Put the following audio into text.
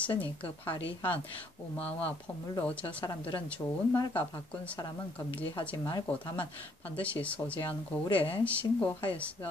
그 파리한 우마와 포물로 저 사람들은 좋은 말과 바꾼 사람은 금지하지 말고 다만 반드시 소재한 고을에 신고하여서.